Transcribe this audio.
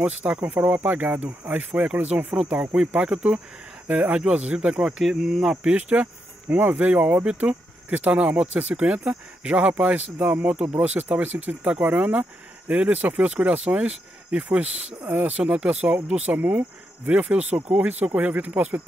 Moto está com o farol apagado. Aí foi a colisão frontal. Com impacto, as duas vítimas aqui na pista. Uma veio a óbito, que está na moto 150. Já o rapaz da Moto Bros, que estava em sentido de Taquarana, ele sofreu as curações e foi acionado o pessoal do SAMU, veio, fez o socorro e socorreu a vítima para o hospital.